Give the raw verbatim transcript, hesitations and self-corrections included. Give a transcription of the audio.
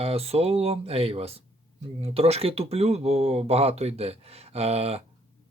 Соло, Ейвас. Трошки туплю, бо багато йде. Е,